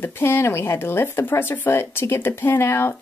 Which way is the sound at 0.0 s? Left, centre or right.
Left.